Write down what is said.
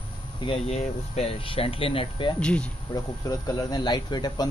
ठीक है, ये उस पे शैंटले नेट पे है। जी जी। बड़े खूबसूरत कलर हैं, लाइट वेट है।